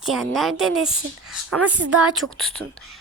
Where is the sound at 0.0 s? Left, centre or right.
Centre.